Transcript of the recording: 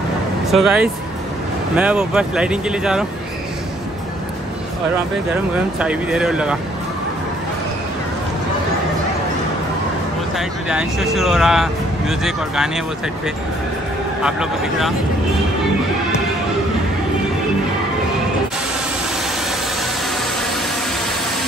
So guys मैं अब ऊपर स्लाइडिंग के लिए जा रहा हूँ और वहाँ पे गरम गरम चाय भी दे रहे हो लगा। वो साइड पे डांस शो शुरू हो रहा, म्यूज़िक और गाने वो साइड पे आप लोग को दिख रहा।